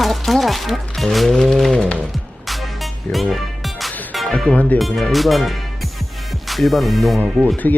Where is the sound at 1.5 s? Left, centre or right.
Centre.